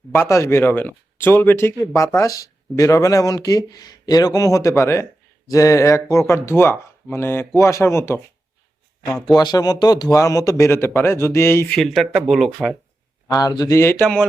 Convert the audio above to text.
বাতাস বের হবে না, চলবে ঠিকই, বাতাস বের হবে না। এমনকি এরকমও হতে পারে যে এক প্রকার ধোঁয়া, মানে কুয়াশার মতো ধোঁয়ার মতো বেরোতে পারে যদি এই ফিল্টারটা ব্লক হয়। আর যদি এইটা ময়লা।